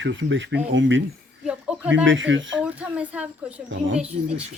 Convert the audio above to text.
Koşuyorsun 5000, 10.000. Yok, o kadar 1500. değil. Orta mesafe koşuyorum. Tamam. 1500, 2.